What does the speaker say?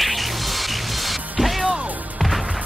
KO!